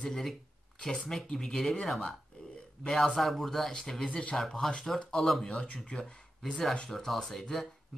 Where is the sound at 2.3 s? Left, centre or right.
Left.